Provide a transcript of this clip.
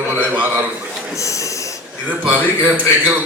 പോലെ മാറാറുണ്ട്. ഇത് പതി കെയർ ടേക്കർ.